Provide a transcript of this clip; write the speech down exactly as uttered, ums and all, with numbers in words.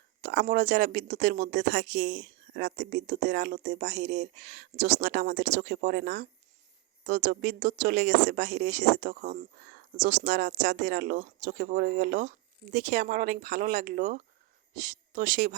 তো আমরা যারা বিদ্যুতের মধ্যে থাকি, রাতে বিদ্যুতের আলোতে বাহিরের জ্যোৎস্নাটা আমাদের চোখে পড়ে না। তো বিদ্যুৎ চলে গেছে, বাহিরে এসেছে, তখন জ্যোৎস্নার আর চাঁদের আলো চোখে পড়ে গেল, দেখে আমার অনেক ভালো লাগলো। তো সেই।